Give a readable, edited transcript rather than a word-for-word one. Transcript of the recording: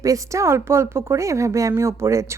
পেস্টটা অল্প অল্প করে এভাবে আমি ওপরে।